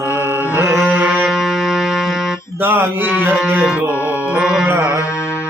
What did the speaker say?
दावियले डोळा.